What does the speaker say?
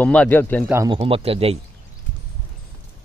देव तिनका हम होमक के दै।